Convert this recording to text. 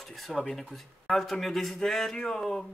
Stesso, va bene così. Altro mio desiderio.